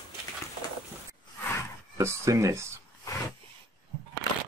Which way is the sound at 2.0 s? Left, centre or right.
Right.